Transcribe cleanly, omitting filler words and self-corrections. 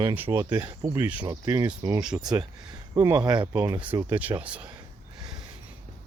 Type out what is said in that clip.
Зменшувати публічну активність, тому що це вимагає певних сил та часу.